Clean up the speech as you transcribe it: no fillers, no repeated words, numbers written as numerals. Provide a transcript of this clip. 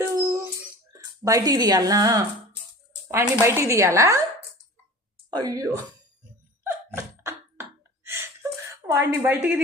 బయటికి తీయాలనా? వాడిని బయటికి తీయాలా? అయ్యో, వాడిని బయటికి.